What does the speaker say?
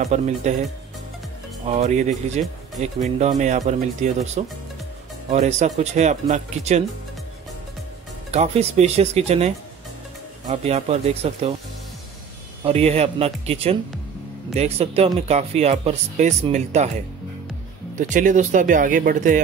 पर मिलते हैं। और ये देख लीजिए, एक विंडो हमें यहाँ पर मिलती है दोस्तों। और ऐसा कुछ है अपना किचन, काफ़ी स्पेशियस किचन है, आप यहाँ पर देख सकते हो। और ये है अपना किचन, देख सकते हो हमें काफ़ी यहाँ पर स्पेस मिलता है। तो चलिए दोस्तों अभी आगे बढ़ते हैं।